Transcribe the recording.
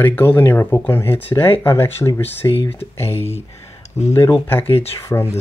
Golden Era Bookworm here today. I've actually received a little package from the